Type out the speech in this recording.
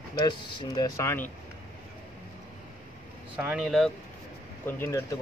Plus இந்த சாணியில் கொஞ்சோண்டு எடுத்துக்கோ.